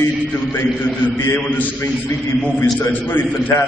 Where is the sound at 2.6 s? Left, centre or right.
Left.